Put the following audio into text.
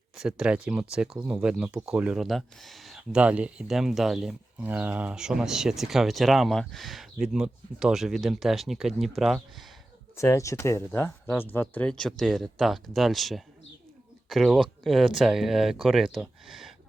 Це третій мотоцикл, ну, видно по кольору, да? Далі, йдемо далі. Що нас ще цікавить? Рама теж від МТшника Дніпра. Це 4, да? Раз, два, три, чотири. Так, далі. Крило, це корито.